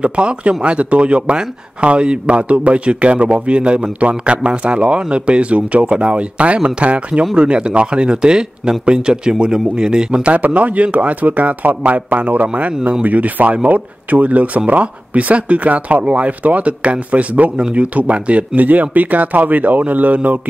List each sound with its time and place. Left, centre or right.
0.0 s speech: right
10.4 s speech: right